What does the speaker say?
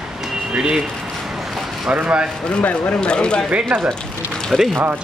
बीड़ी। वरुण भाई, वरुण भाई, वरुण भाई, वेट ना सर। अरे हाँ।